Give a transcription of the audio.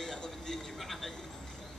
هذا بدي يجي معي.